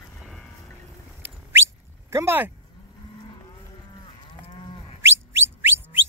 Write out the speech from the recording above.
Come by.